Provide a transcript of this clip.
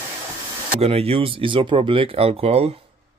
I'm gonna use isopropyl alcohol.